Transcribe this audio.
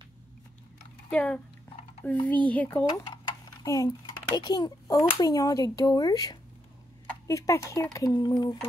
The vehicle, and it can open all the doors. This back here can move.